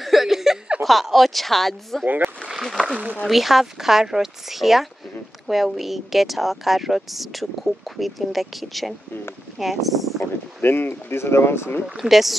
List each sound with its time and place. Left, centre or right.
0.0 s a sound: centre
0.8 s speech: centre
2.0 s speech: right
2.6 s speech: centre
10.6 s speech: left
12.0 s speech: centre